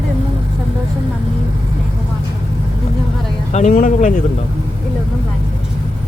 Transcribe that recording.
എന്നും സന്തോഷം, നന്ദി, സ്നേഹം മാത്രം ഞാൻ പറയാം. ഹണിമൂണൊക്കെ പ്ലാൻ ചെയ്തിട്ടുണ്ടോ? ഇല്ല, ഒന്നും പ്ലാൻ ചെയ്തിട്ടില്ല.